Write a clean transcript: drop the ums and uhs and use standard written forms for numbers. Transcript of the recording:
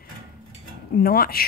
Not